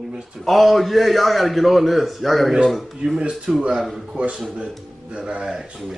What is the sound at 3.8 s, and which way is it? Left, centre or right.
Speech, centre.